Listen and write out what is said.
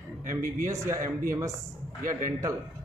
MBBS या MDMS या dental.